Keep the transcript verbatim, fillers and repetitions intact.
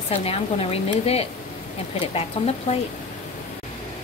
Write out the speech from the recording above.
So now I'm gonna remove it and put it back on the plate.